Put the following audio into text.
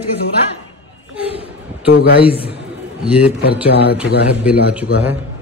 तो गाइज ये पर्चा आ चुका है, बिल आ चुका है।